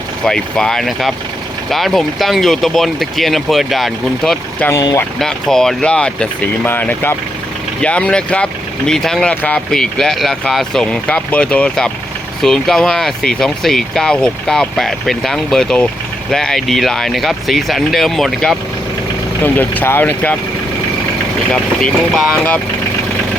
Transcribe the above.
ไฟฟ้านะครับ ร้านผมตั้งอยู่ตำบลตะเคียนอำเภอด่านขุนทดจังหวัดนครราชสีมานะครับ ย้ำนะครับ มีทั้งราคาปลีกและราคาส่งครับเบอร์โทรศัพท์ 0954249698 เป็นทั้งเบอร์โทรและ ID Line นะครับ สีสันเดิมหมดครับ ช่วงเช้านะครับ นี่ครับสีบางๆครับ